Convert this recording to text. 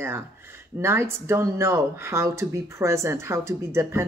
Yeah. Knights don't know how to be present, how to be dependent.